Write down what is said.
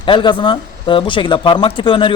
El gazını bu şekilde parmak tipi öneriyorum.